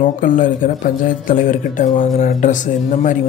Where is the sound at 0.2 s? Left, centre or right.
Left.